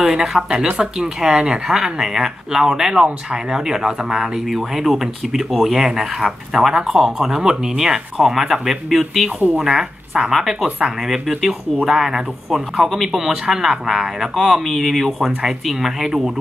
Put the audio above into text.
เลยนะครับ แต่เรื่องสกินแคร์เนี่ย ถ้าอันไหนอะเราได้ลองใช้แล้วเดี๋ยวเราจะมารีวิวให้ดูเป็นคลิปวิดีโอแยกนะครับ แต่ว่าทั้งของทั้งหมดนี้เนี่ย ของมาจากเว็บ Beauty Cool นะ สามารถไปกดสั่งในเว็บ Beauty Cool ได้นะทุกคนเขาก็มีโปรโมชั่นหลากหลาย แล้วก็มีรีวิวคนใช้จริงมาให้ดู